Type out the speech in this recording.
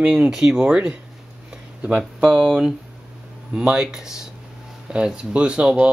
Gaming keyboard. This is my phone, mics. It's Blue Snowball.